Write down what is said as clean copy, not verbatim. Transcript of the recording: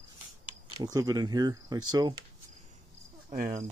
We'll clip it in here like so, and